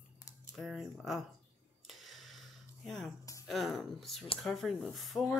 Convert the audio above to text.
Very well. Yeah. So recovery, move forward.